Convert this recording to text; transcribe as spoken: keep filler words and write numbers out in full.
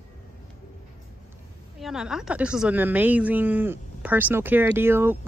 Yeah, I thought this was an amazing personal care deal.